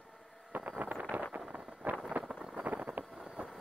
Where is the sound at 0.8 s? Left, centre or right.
Right.